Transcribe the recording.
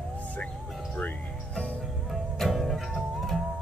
Singing with the breeze.